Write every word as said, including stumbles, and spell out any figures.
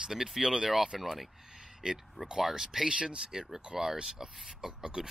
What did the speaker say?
The midfielder, they're off and running. It requires patience. It requires a, a, a good